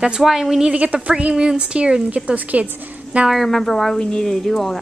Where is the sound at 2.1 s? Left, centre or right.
Right.